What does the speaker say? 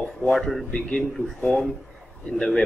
Of water begin to form in the vapor.